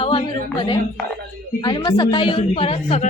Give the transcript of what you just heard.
आम्ही रूममध्ये आणि मग सकाळी येऊन परत सगळं.